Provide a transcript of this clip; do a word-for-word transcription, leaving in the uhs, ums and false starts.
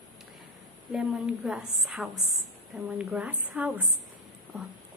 Lemongrass House. Lemongrass House. Oh.